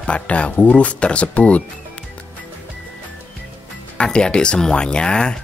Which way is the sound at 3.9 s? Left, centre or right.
Centre.